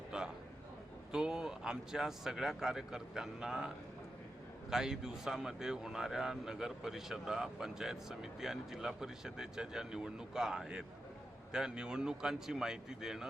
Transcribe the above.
होता तो आमच्या सगळ्या कार्यकर्त्यांना काही दिवसामध्ये होणाऱ्या नगर परिषदा, पंचायत समिती आणि जिल्हा परिषदेच्या ज्या निवडणुका आहेत त्या निवडणुकांची माहिती देणं.